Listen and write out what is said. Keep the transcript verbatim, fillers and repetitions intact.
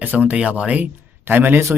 အဆုံးသတ်ရပါတယ်။ဒါပေမဲ့လည်းဆို